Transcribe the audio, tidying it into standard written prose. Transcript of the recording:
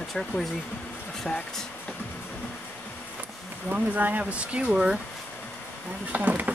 Turquoisey effect. As long as I have a skewer, I just want to